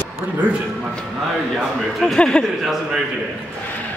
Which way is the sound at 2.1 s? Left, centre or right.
Centre.